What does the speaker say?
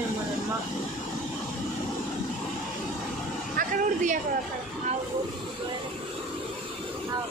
అక్కడ కూడా తీయకు, అక్కడ.